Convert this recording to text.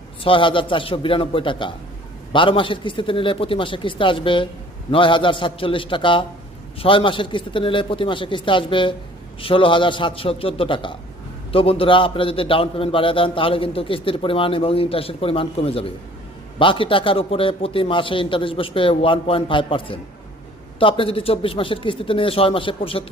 6,492 টাকা। 12 মাসের কিস্তিতে নিলে প্রতি মাসে কিস্তি আসবে 9,047 টাকা। 6 মাসের কিস্তিতে নিলে প্রতি মাসে কিস্তি আসবে 16,714 টাকা। তো বন্ধুরা, আপনারা যদি ডাউন পেমেন্ট বাড়িয়ে দেন, তাহলে কিন্তু কিস্তির পরিমাণ এবং ইন্টারেস্টের পরিমাণ কমে যাবে। বাকি টাকার উপরে প্রতি মাসে ইন্টারেস্ট বসবে 1.5%। তো আপনি যদি 24 মাসের কিস্তিতে নিয়ে 6 মাসে পরিশোধ।